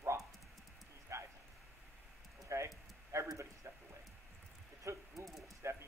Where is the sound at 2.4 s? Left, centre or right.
Right.